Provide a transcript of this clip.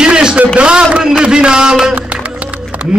Hier is de daverende finale.